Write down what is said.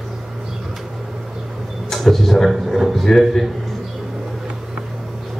Así será, señor presidente.